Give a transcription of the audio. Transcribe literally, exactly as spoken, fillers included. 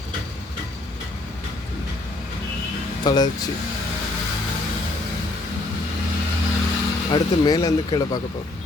தளர்ச்சி. அடுத்து மேலேருந்து கீழே பார்க்க போகிறோம்.